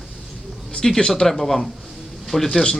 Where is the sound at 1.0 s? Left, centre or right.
Centre.